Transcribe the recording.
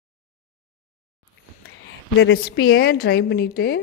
இந்த ரெசிபியை ட்ரை பண்ணிவிட்டு.